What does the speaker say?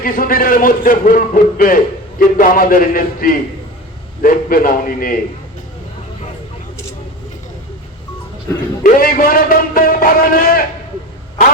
কিছুদিনের মধ্যে ফুল ফুটবে, কিন্তু আমাদের নেত্রী দেখবে না, উনি নেই। এই গণতন্ত্রের বাগানে।